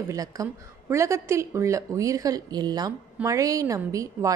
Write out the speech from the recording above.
விளக்கம்: உலகத்தில் உள்ள உயிர்கள் எல்லாம் மழையை நம்பி.